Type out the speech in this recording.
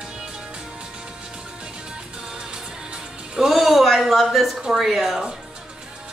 Ooh, I love this choreo.